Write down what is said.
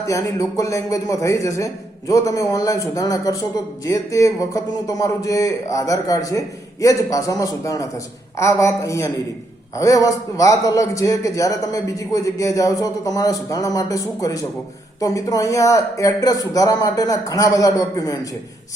ત્યાંની લોકલ લેંગ્વેજમાં થઈ જશે. જો તમે ઓનલાઈન સુધારણા કરશો તો જે તે વખતનું તમારું જે આધાર કાર્ડ છે એ જ ભાષામાં સુધારણા થશે. આ વાત અહીંયાની રહી. હવે વાત અલગ છે કે જ્યારે તમે બીજી કોઈ જગ્યાએ જાઓ છો તો તમારા સુધારણા માટે શું કરી શકો? તો મિત્રો, અહીંયા એડ્રેસ સુધારા માટેના ઘણા બધા ડોક્યુમેન્ટ છે.